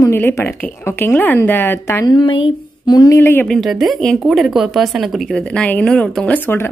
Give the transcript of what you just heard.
முன்னிலை படர்க்கை. ஓகேங்களா? அந்த தன்மை முன்னிலை அப்படின்றது என் கூட இருக்க ஒரு பர்சனை குறிக்கிறது. நான் இன்னொரு ஒருத்தவங்கள சொல்கிறேன்.